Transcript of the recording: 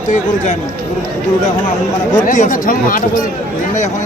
থেকে গরু যায়নি, গরুটা এখন মানে ভর্তি আছে, এই জন্য এখন।